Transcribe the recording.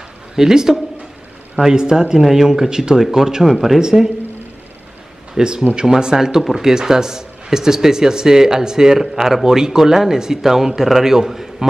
Y listo. Ahí está, tiene ahí un cachito de corcho, me parece. Es mucho más alto porque esta especie, al ser arborícola, necesita un terrario